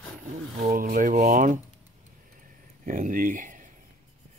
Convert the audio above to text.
Roll the label on, and the